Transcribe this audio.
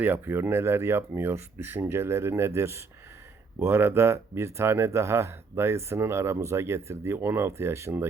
Yapıyor, neler yapmıyor, düşünceleri nedir? Bu arada bir tane daha dayısının aramıza getirdiği 16 yaşındaki.